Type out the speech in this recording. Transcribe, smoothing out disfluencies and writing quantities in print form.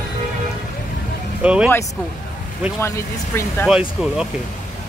Irwin? Boys School. Which the one with this printer. Boys School, okay.